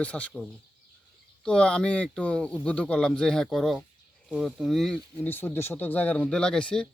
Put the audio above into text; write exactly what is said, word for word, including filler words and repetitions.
চাষ করব। তো আমি একটু উদ্বুদ্ধ করলাম যে হ্যাঁ করো। তো তুমি উনি চোদ্দ শতক জায়গার মধ্যে লাগাইছে।